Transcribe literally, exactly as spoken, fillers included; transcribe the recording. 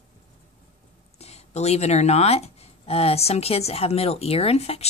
Believe it or not, uh, some kids that have middle ear infections.